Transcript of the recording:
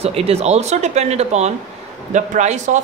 So it is also dependent upon the price of